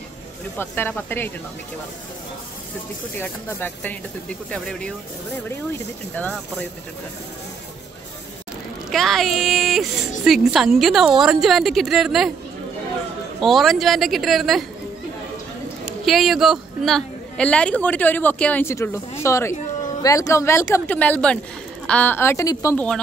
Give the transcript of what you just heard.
ഒരു 10:30 ആയിട്ടുണ്ടാവും മിക്കവാറും. സിദ്ദിഖുട്ടി ഏട്ടൻ എന്താ ബാക്ക് തന്നെ ഉണ്ട്. സിദ്ദിഖുട്ടി അവിടെ എവിടെയോ ഇരുന്നിട്ടുണ്ട്. അതാ അപ്പുറം ഇരുന്നിട്ടുണ്ട് കേട്ടോ. സംഖ്യ ഓറഞ്ച് പാന്റൊക്കെ ഇട്ടിട്ട് വരുന്നേ, ഓറഞ്ച് പാന്റൊക്കെ ഇട്ടിട്ട് വരുന്നേ. Here you go. എന്നാ എല്ലാവർക്കും കൂടിയിട്ട് ഒരു bouquet വാങ്ങിച്ചിട്ടുള്ളൂ. Sorry. Welcome, welcome to Melbourne. ഏട്ടൻ ഇപ്പം പോണം.